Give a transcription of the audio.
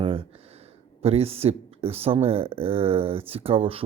Саме цікаво, що